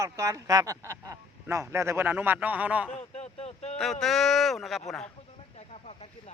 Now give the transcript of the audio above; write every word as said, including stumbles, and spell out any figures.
ก่อน ครับ เนาะแล้วแต่เพิ่นอนุมัติเนาะเฮาเนาะ เต้าเต้าเต้า เต้าเต้านะครับพุ่นน่ะ ขอบคุณกำลังใจครับพอกันคลิปหน้า